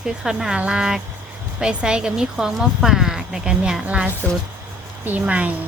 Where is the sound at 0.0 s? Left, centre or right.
Centre.